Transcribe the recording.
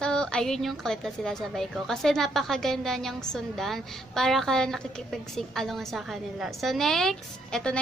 So, ayun yung clip na sinasabay ko. Kasi napakaganda niyang sundan para ka nakikipag-sing along sa kanila. So, next, eto na.